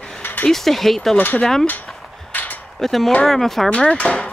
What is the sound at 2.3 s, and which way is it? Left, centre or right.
Mechanisms, left.